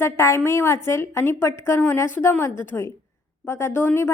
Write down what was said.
टाईमही वाचेल आणि पटकन होण्यासुद्धा मदत होईल. बघा, दोन्ही.